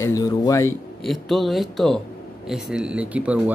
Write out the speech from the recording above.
El de Uruguay. Es todo esto, es el equipo uruguayo.